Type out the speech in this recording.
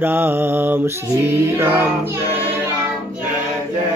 Ram Shri Ram.